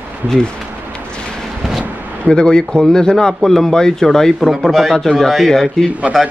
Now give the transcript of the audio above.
जी। ये देखो, ये खोलने से ना आपको लंबाई चौड़ाई प्रॉपर पता चल जाती है कि पता।